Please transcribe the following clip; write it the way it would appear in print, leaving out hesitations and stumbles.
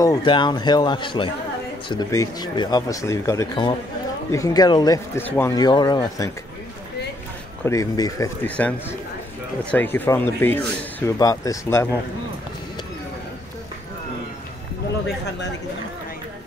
All downhill actually to the beach. We obviously have got to come up. You can get a lift, it's €1 I think. Could even be 50 cents. It'll take you from the beach to about this level.